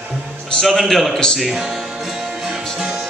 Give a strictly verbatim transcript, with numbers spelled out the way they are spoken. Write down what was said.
A Southern delicacy.